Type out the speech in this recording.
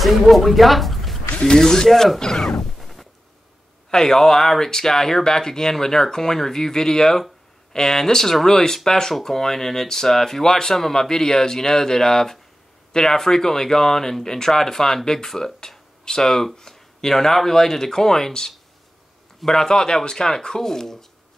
See what we got. Here we go. Hey y'all, Irix Guy here, back again with another coin review video. And this is a really special coin, and it's if you watch some of my videos, you know that I've frequently gone and tried to find Bigfoot. So, you know, not related to coins, but I thought that was kind of cool.